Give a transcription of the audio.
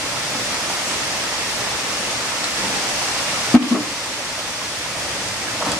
(no speech)